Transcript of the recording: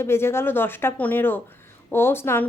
বেজে গেল 10টা 15। ও স্নান।